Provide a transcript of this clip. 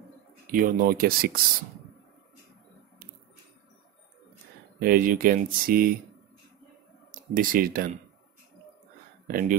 your Nokia 6. As you can see, this is done, and you